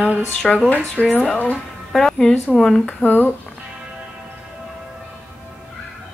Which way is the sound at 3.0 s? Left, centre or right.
Left.